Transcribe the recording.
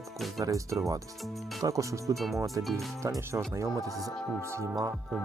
Зареєструватися. Також ось тут ви можете більш детальніше ознайомитися з усіма.